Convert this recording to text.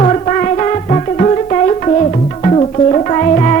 মোর পায়রা তাতে ঘুরতাইছে, সুখের পায়রা।